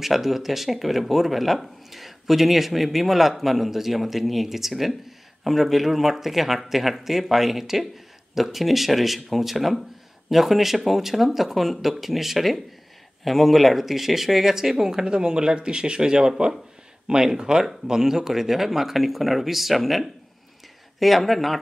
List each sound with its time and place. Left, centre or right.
0.0 s speech: centre
15.0 s speech: right; by 21.5 s centre